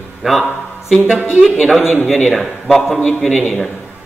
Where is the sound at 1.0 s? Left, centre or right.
Right.